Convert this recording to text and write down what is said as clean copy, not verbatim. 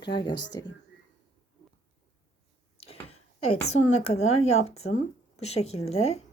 Tekrar göstereyim. Evet, sonuna kadar yaptım. Bu şekilde.